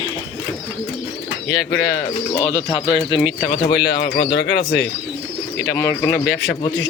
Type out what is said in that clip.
ইয়া করে অযথা আপনার সাথে মিথ্যা কথা বললে আমার কোনো দরকার আছে? এটা আমার কোনো ব্যবসা প্রতিষ্ঠান।